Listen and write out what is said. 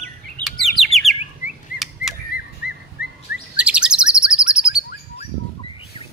(no speech)